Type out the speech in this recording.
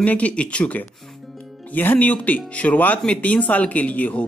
के इच्छुक है। यह नियुक्ति शुरुआत में 3 साल के लिए होगी।